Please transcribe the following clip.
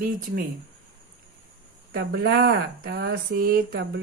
बीच में। तबला, त से तबला।